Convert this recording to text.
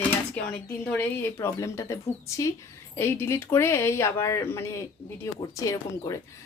এই আজকে অনেক দিন ধরেই এই প্রবলেমটাতে ভুগছি, এই ডিলিট করে এই আবার মানে ভিডিও করছি এরকম করে।